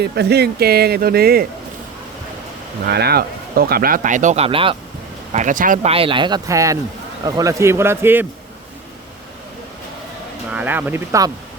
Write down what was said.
เป็นที่กางเกงไอ้ตัวนี้ มาแล้วโตกลับแล้วไต่โตกลับแล้วไต่กระชากขึ้นไปไหลให้กับแทนคนละทีมคนละทีม มาแล้วมาที่พี่ต้อม